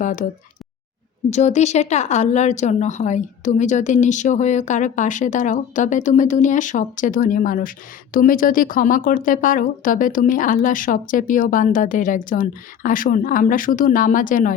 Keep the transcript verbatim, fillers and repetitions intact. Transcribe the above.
ইবাদত, যদি সেটা আল্লাহর জন্য হয়। তুমি যদি নিঃস্ব হয়ে কারো পাশে দাঁড়াও, তবে তুমি দুনিয়ার সবচেয়ে ধনী মানুষ। তুমি যদি ক্ষমা করতে পারো, তবে তুমি আল্লাহর সবচেয়ে প্রিয় বান্দাদের একজন। আসুন আমরা শুধু নামাজে নয়।